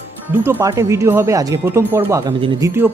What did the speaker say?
দুটো পার্টে ভিডিও হবে, আজকে প্রথম পর্ব, আগামী দিনে দ্বিতীয়।